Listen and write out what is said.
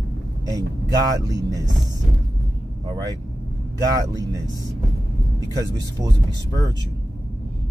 And godliness. All right? Godliness. Because we're supposed to be spiritual.